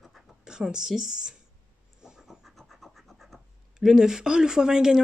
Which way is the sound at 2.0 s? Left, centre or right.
Centre.